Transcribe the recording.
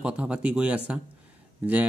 কথা পাতি গৈ আছা যে।